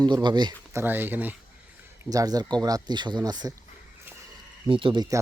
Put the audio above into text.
সুন্দরভাবে তারা এখানে যার যার কবর আত্মীয় স্বজন আছে, মৃত ব্যক্তি।